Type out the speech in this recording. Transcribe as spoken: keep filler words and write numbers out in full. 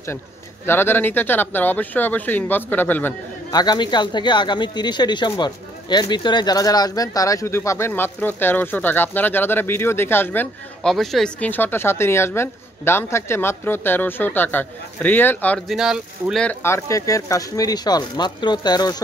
যারা যারা নিতে চান আপনারা অবশ্যই অবশ্যই ইনবক্স করে ফেলবেন। আগামীকাল থেকে আগামী তিরিশে ডিসেম্বর এর ভিতরে যারা যারা আসবেন তারাই শুধু পাবেন মাত্র তেরোশো টাকা। আপনারা যারা যারা ভিডিও দেখে আসবেন অবশ্যই স্ক্রিনশটটা সাথে নিয়ে আসবেন। দাম থাকছে মাত্র তেরোশো টাকায়। রিয়েল অরিজিনাল উলের আরকেকের কাশ্মীরি শল মাত্র তেরোশো।